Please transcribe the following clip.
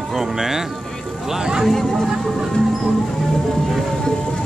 Kong, ne?